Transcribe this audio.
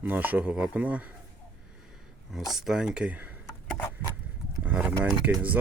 Нашого вапна. Густенький, гарненький.